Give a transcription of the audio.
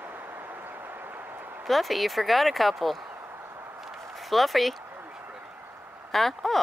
Fluffy, you forgot a couple. Fluffy. Huh? Oh.